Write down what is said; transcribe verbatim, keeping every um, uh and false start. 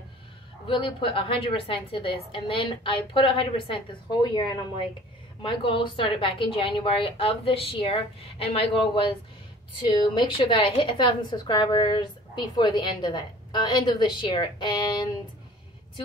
Really put a hundred percent to this, and then I put a hundred percent this whole year, and I'm like, my goal started back in January of this year, and my goal was to make sure that I hit a thousand subscribers before the end of that, uh, end of this year. And